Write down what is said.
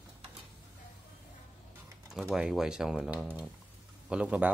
Nó quay quay xong rồi nó có lúc nó báo.